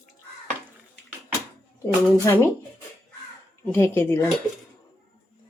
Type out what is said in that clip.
এর মধ্যে আমি ঢেকে দিলাম।